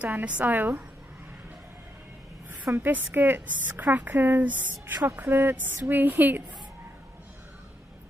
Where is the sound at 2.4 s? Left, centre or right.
Right.